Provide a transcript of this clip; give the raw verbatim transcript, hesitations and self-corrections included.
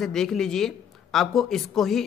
से देख लीजिए, आपको इसको ही।